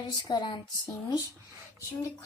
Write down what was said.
Servis garantisiymiş. Şimdi.